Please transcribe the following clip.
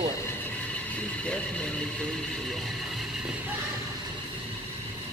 She's definitely bougie, y'all.